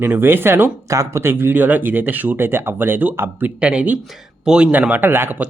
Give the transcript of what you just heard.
నేను వేశాను, కాకపోతే వీడియోలో ఇదైతే షూట్ అయితే అవ్వలేదు. ఆ బిట్ అనేది పోయిందనమాట. లేకపోతే.